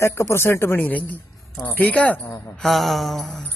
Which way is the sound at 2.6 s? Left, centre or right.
Centre.